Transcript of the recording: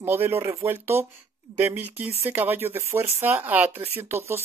Modelo Revuelto de 1015 caballos de fuerza a 312.